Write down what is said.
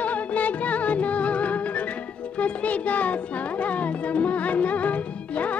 न जाना, हंसेगा सारा जमाना।